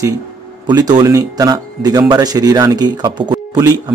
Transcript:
పులి తోలుని తన దిగంబర శరీరానికి కప్పుకు పులి.